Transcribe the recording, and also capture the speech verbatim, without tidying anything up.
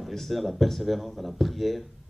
Rester dans la persévérance, dans la prière.